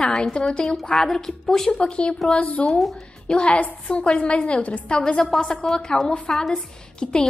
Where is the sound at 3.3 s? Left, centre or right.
Left.